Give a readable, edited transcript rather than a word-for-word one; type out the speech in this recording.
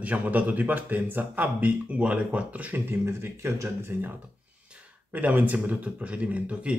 Diciamo dato di partenza AB uguale 4 cm che ho già disegnato. Vediamo insieme tutto il procedimento che